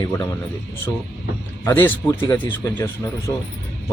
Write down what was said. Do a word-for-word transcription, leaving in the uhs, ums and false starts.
ఇవ్వడం అన్నది. సో అదే స్ఫూర్తిగా తీసుకొని చేస్తున్నారు. సో.